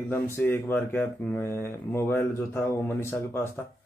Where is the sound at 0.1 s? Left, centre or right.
Left.